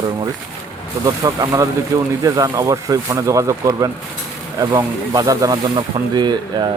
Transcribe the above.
মরিচ। তো দর্শক, আপনারা যদি কেউ নিতে চান অবশ্যই ফোনে যোগাযোগ করবেন এবং বাজার জানার জন্য ফোন দিয়ে।